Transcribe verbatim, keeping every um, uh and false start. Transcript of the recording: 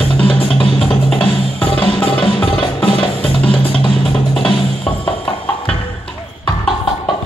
(no speech)